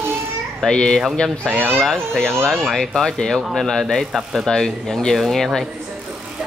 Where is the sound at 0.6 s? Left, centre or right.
Centre.